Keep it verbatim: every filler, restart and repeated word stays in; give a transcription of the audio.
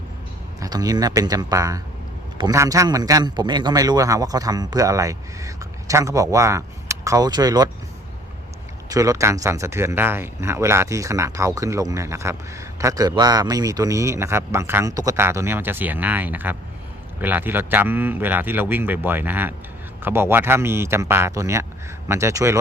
ตรงนี้นะเป็นจำปา ผมถามช่างเหมือนกัน ผมเองก็ไม่รู้นะฮะว่าเขาทำเพื่ออะไร ช่างเขาบอกว่าเขาช่วยลด ช่วยลดการสั่นสะเทือนได้นะฮะเวลาที่ขณะเพลาขึ้นลงเนี่ยนะครับ ถ้าเกิดว่าไม่มีตัวนี้นะครับ บางครั้งตุ๊กตาตัวนี้มันจะเสียง่ายนะครับ เวลาที่เราจ้ำเวลาที่เราวิ่งบ่อยๆนะฮะเขาบอกว่าถ้ามีจำปาตัวเนี้ย มันจะช่วยลด